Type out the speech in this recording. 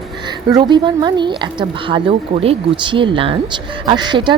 রবিবার মানেই একটা ভালো করে গুছিয়ে লাঞ্চ, আর সেটার